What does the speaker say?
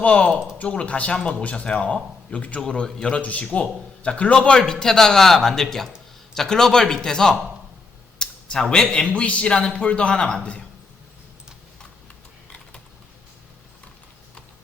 서버 쪽으로 다시 한번 오셔서요. 여기 쪽으로 열어주시고, 자, 글로벌 밑에다가 만들게요. 자, 글로벌 밑에서 자, web MVC라는 폴더 하나 만드세요.